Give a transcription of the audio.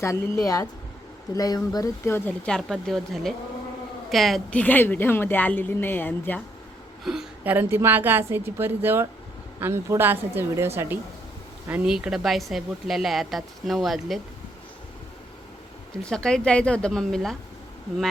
चाललेली आहे आज. तिला येऊन बरेच दिवस झाले, 4-5 दिवस झाले. काय ती काय व्हिडिओमध्ये आलेली नाही आमच्या, कारण ती मागं असायची परीजवळ, आम्ही पुढं असायचो व्हिडिओसाठी. आणि इकडं बाईसाहेब उठलेला आहे, आताच 9 वाजलेत. तिला सकाळीच जायचं होतं मम्मीला.